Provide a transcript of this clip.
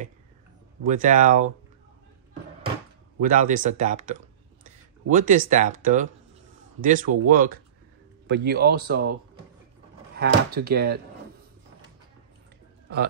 Without this adapter. With this adapter, this will work, but you also have to get an